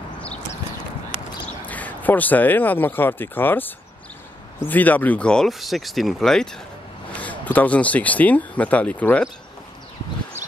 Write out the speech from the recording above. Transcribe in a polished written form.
For sale at McCarthy Cars, VW Golf 16 plate, 2016, metallic red.